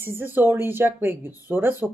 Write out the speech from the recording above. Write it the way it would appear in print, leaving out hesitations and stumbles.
Sizi zorlayacak ve zora